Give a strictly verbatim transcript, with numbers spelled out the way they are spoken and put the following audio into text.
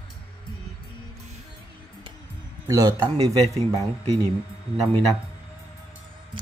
L tám mươi V phiên bản kỷ niệm năm mươi năm.